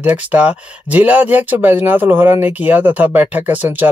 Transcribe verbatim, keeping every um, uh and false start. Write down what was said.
अध्यक्षता जिला अध्यक्ष बैजनाथ लोहरा ने किया तथा बैठक का संचालन।